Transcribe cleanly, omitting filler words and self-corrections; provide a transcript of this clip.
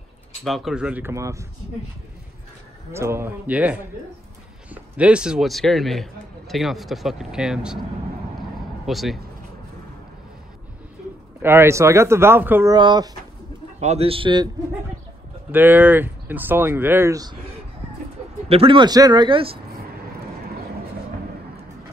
Valve cover's ready to come off. So yeah. This is what's scaring me. Taking off the fucking cams. We'll see. All right, so I got the valve cover off. All this shit. They're installing theirs. They're pretty much in, right guys?